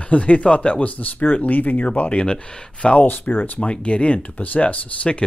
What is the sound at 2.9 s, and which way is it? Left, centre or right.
Speech, left.